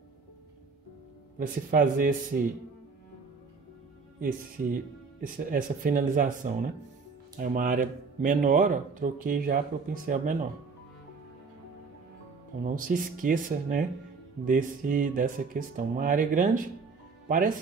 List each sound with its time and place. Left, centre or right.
1.4 s speech: centre
4.2 s speech: centre
12.6 s speech: centre